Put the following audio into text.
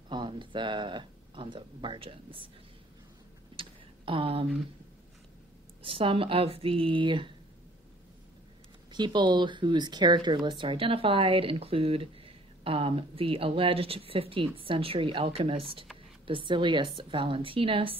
On the margins. Some of the people whose character lists are identified include the alleged 15th century alchemist Basilius Valentinus.